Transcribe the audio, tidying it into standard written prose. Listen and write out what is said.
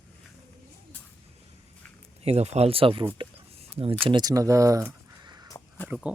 இது ஃபால்ஸா ஃப்ரூட், அந்த சின்ன சின்னதாக இருக்கும்.